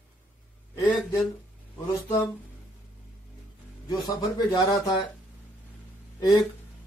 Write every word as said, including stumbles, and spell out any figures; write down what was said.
एक दिन रुस्तम जो सफर पे जा रहा था, एक।